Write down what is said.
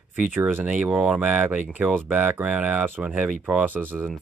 Feature is enabled automatically and kills background apps when heavy processes in